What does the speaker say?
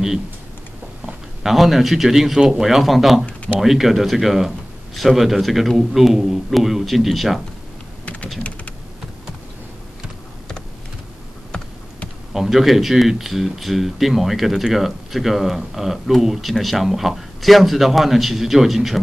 义，然后呢，去决定说我要放到某一个的这个 server 的这个路径底下，抱歉，我们就可以去指定某一个的这个路径的项目。好，这样子的话呢，其实就已经全。